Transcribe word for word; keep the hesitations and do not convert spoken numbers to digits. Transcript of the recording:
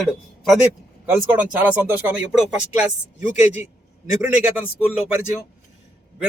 ప్రదీప్ కలుసుకోవడం చాలా సంతోషంగా. ఎప్పుడో first class UKG Nehru Niketan స్కూల్లో పరిచయం.